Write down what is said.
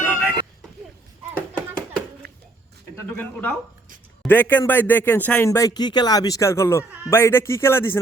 এটা টোকেন উঠাও। দেখেন ভাই, দেখেন শাহিন ভাই কি খেলা আবিষ্কার করলো। ভাই, এটা কি খেলা দিছেন?